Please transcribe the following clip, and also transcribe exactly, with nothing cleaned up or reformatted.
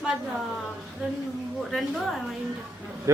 రెండు రెండు అయింది.